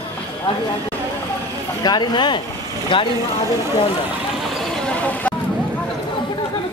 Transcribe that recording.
गाड़ी नहीं, गाड़ी में आगे।